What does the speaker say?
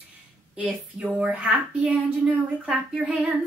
If you're happy and you know it, clap your hands.